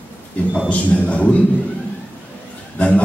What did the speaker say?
Yang 49 tahun dan.